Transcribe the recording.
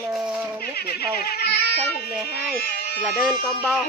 Nước biển hồng. Sang hình 12 là đơn combo.